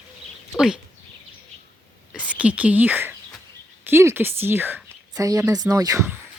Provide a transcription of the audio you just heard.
Ой, скільки їх, кількість їх, це я не знаю.